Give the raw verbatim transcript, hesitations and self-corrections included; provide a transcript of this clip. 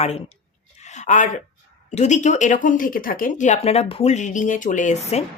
পারেন। আর যদি কেউ এরকম থেকে থাকেন যে আপনারা ভুল রিডিংয়ে চলে এসেছেন।